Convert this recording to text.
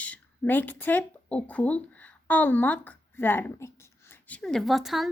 Mektep, okul, almak, vermek. Şimdi vatan.